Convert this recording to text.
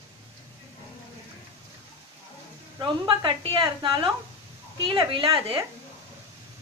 ரொம்ப கட்டியாக இருந்தாலும் கீழே விழாது.